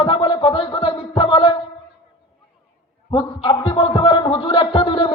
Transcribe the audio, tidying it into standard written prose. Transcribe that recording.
কথা বলে, কথায় কথায় মিথ্যা বলে। আপনি বলতে পারেন হুজুর একটা দুইটা।